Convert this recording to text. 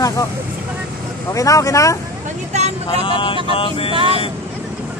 Ako. Okay na, okay na? Pangitaan mo na kami mga pinpal.